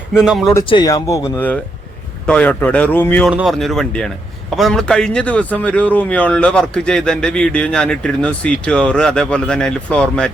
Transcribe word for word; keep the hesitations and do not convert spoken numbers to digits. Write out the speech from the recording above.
ഇന്ന് നമ്മളോട് ചെയ്യാൻ പോകുന്നത് ടൊയോട്ടോയുടെ റൂമിയോൺ എന്ന് പറഞ്ഞൊരു വണ്ടിയാണ്. അപ്പോൾ നമ്മൾ കഴിഞ്ഞ ദിവസം ഒരു റൂമിയോണിൽ വർക്ക് ചെയ്തതിന്റെ വീഡിയോ ഞാൻ ഇട്ടിരുന്നു. സീറ്റ് കവർ, അതേപോലെ തന്നെ അതിൽ ഫ്ലോർ മാറ്റ്.